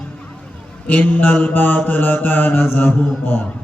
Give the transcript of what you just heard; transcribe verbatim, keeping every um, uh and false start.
ইন্নাল বাতিলা কানা যাহুকা।